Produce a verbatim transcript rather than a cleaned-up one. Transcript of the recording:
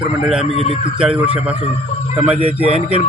मंडळी आम्ही गेली तीस चाळीस वर्षापासून समाजाची आणखीन.